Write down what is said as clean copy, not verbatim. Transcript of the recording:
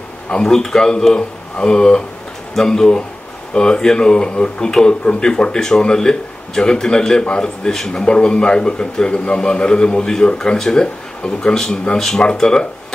ಅಮೃತ್ ಕಾಲದ ನಮ್ಮದು ಏನು 2047ರಲ್ಲಿ ಜಗತ್ತಿನಲ್ಲೇ ಭಾರತ ದೇಶ ನಂಬರ್ 1 ಆಗ್ಬೇಕಂತೇಳಿ ನಮ್ಮ ನರೇಂದ್ರ ಮೋದಿಜಿಯವ್ರ ಕನಸಿದೆ. ಅದು ಕನಸು ನನಸು ಮಾಡ್ತಾರೆ.